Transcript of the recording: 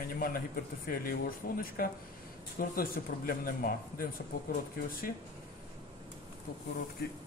Мінімальна гіпертрофія лівого шлуночка. З скоротливістю проблем нема. Дивимося по короткій осі. По короткій.